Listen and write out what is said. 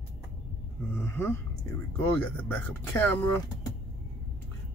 Here we go. We got the backup camera.